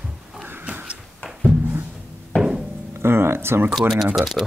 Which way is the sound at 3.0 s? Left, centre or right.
Right.